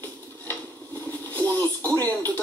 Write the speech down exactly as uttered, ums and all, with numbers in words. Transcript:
Un uz kurien tu